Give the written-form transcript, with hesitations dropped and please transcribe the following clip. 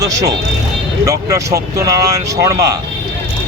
সদস্য ডক্টর সত্যনারায়ণ শর্মা।